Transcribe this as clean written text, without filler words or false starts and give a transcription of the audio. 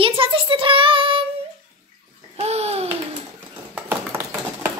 24. Dran.